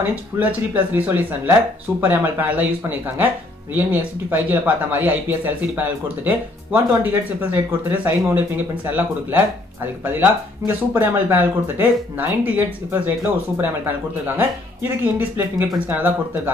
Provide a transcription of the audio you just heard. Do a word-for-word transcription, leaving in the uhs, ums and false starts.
Inch full HD plus ரிசொல்யூஷன்ல super AMOLED panel தான் use பண்ணிருக்காங்க. Realme X fifty five ஜில பார்த்த மாதிரி IPS LCD panel கொடுத்துட்டு one twenty hertz refresh rate கொடுத்துட்டு side mounted finger prints எல்லாம் கொடுக்கல. அதுக்கு பதிலாக இங்க super AMOLED panel கொடுத்துட்டு ninety hertz refresh ரேட்ல ஒரு super AMOLED panel கொடுத்துருக்காங்க. இதுக்கு in display finger print scanner தான் கொடுத்துருக்காங்க.